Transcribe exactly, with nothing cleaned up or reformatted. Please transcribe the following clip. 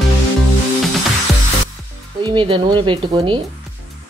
పొయ్యి మీద నూనె పెట్టుకొని.